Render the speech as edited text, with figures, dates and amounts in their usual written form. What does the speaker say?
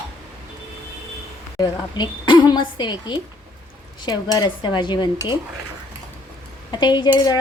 बघा, आपली मस्तपैकी शेवगा रस्सा भाजी बनते. आता ही जर जरा.